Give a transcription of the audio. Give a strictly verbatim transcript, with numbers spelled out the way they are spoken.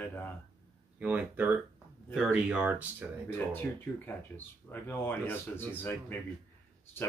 Uh, He only thir- thirty yards today total. Maybe had two two catches. I don't know what he has this That's- that's season, like maybe.